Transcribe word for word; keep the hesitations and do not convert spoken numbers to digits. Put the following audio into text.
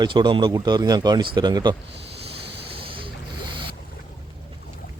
കാഴ്ചയോടെ നമ്മുടെ കൂട്ടുകാർക്ക് ഞാൻ കാണിച്ചു തരാം കേട്ടോ.